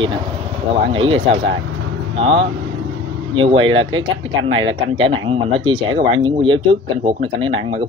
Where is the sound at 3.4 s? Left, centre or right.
Centre.